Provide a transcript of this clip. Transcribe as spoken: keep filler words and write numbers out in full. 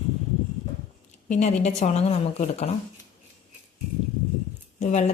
പിന്നെ അതിന്റെ ചുണങ്ങ് നമുക്ക് എടുക്കണം. ഇത് വെള്ള.